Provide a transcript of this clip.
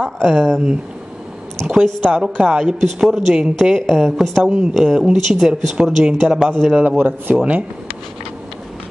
Questa rocaille più sporgente, questa 11-0 più sporgente alla base della lavorazione.